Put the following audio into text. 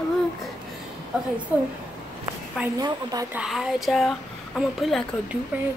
Look. Okay, so right now I'm about to hide y'all. I'm gonna put like a do-rag.